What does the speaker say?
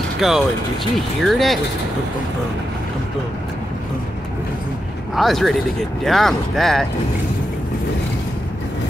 Going. Did you hear that? It was boom, boom, boom, boom, boom, boom, boom. I was ready to get down with that.